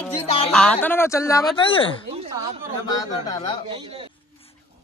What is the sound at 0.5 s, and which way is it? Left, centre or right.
Speech, centre.